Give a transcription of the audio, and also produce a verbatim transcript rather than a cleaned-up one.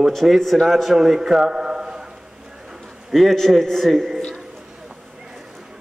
Pomoćnici načelnika, vijećnici.